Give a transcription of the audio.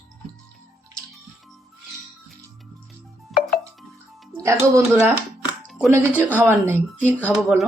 দেখো বন্ধুরা, কোনো কিছু খাবার নেই, কি খাবো বলো?